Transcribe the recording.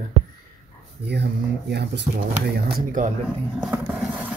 ये हम यहाँ पर सुराख है, यहाँ से निकाल लेते हैं।